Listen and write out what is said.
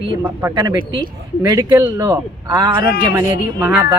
పక్కన పెట్టి మెడికల్లో ఆరోగ్యం అనేది.